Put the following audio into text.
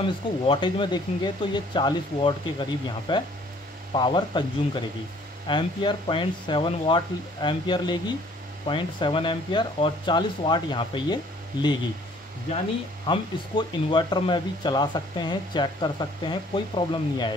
हम इसको वाटेज में देखेंगे तो ये 40 वाट के करीब यहाँ पे पावर कंज्यूम करेगी। एम्पियर 0.7 वाट एम्पियर लेगी, 0.7 एम्पियर, और 40 वाट यहाँ पे ये लेगी। यानी हम इसको इन्वर्टर में भी चला सकते हैं, चेक कर सकते हैं, कोई प्रॉब्लम नहीं आएगी।